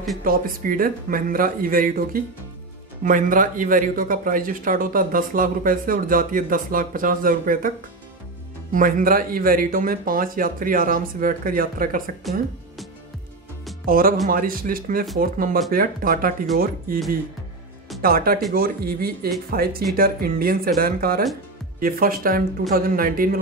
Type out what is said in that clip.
की top speed है महिंद्रा ई वेरिटो की। महिंद्रा ई वेरिटो का प्राइस स्टार्ट होता है 10 लाख रुपए से और जाती है 10,50,000 रुपये तक। महिंद्रा ई वेरिटो में 5 यात्री आराम से बैठकर यात्रा कर सकते हैं। और अब हमारी इस लिस्ट में फोर्थ नंबर पे है Tata Tigor EV। Tata Tigor EV एक 5 seater Indian sedan car है। ये फर्स्ट टाइम 2019 में।